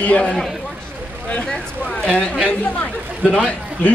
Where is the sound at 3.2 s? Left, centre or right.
Centre.